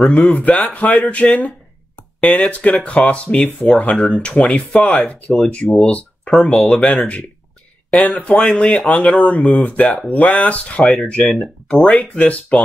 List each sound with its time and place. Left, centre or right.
0.1 s speech: left
11.2 s speech: centre
11.9 s speech: left